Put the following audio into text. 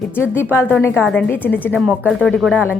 విద్యుత్ దీపాలతోనే కాదండి, చిన్న చిన్న మొక్కలతోటి కూడా.